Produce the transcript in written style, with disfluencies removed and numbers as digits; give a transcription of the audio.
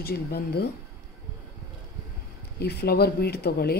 ಇಲ್ಲಿ ಬಂದು ಈ ಫ್ಲವರ್ ಬೀಡ್ ತಗೊಳ್ಳಿ.